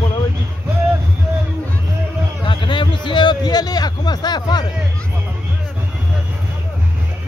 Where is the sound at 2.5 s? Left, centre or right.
Left.